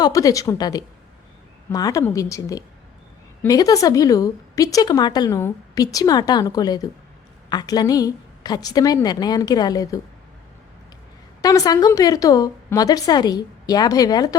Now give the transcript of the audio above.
అప్పు తెచ్చుకుంటుంది. మాట ముగించింది. మిగతా సభ్యులు పిచ్చెక మాటలను పిచ్చి మాట అనుకోలేదు. అట్లని ఖచ్చితమైన నిర్ణయానికి రాలేదు. తమ సంఘం పేరుతో మొదటిసారి 50,000తో.